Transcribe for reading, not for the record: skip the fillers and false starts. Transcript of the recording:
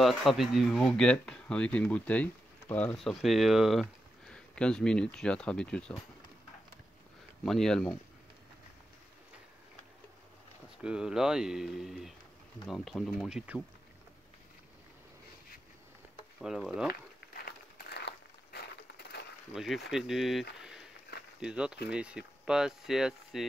Attraper des guêpes avec une bouteille. Bah, ça fait 15 minutes, j'ai attrapé tout ça manuellement. Parce que là, il est en train de manger tout. Voilà, voilà. Moi, j'ai fait des autres, mais c'est pas assez.